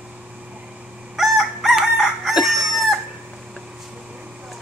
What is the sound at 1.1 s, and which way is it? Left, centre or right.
Chicken, centre.